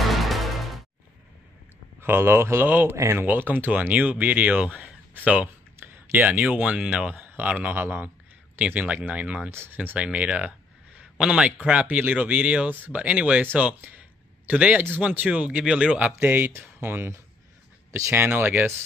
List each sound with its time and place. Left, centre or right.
0.0 s music: centre
2.0 s speech: right
2.7 s speech: right
5.8 s a sound: right
6.1 s speech: right
7.2 s a sound: right
7.7 s a man's voice: right
8.5 s speech: right
9.5 s speech: right
9.9 s speech: right
11.0 s a sound: centre
11.6 s speech: right
16.2 s speech: right
18.1 s speech: right